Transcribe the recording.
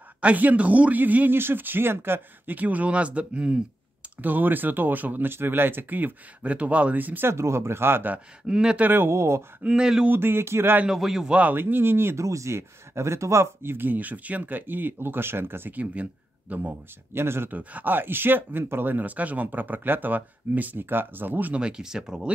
Агент ГУР Євгеній Шевченка, який вже у нас договорився до того, що, значить, виявляється, Київ врятували не 72-га бригада, не ТРО, не люди, які реально воювали. Ні-ні-ні, друзі. Врятував Євгеній Шевченка і Лукашенка, з яким він домовився. Я не жартую. А і ще він паралельно розкаже вам про проклятого м'ясника Залужного, який все провалив.